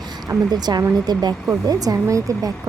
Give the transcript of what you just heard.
আমাদের জার্মানিতে ব্যাক করবে। জার্মানিতে ব্যাক।